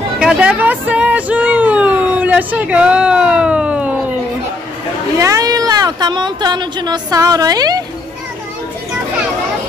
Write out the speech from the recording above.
Cadê você, Júlia? Chegou! E aí, Léo, tá montando o dinossauro aí? Não, não é dinossauro.